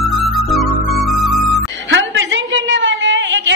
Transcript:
हम प्रेजेंट करने वाले हैं एक।